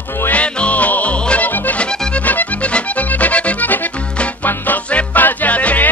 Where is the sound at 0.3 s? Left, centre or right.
Left.